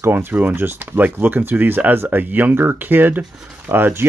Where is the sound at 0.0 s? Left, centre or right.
Right.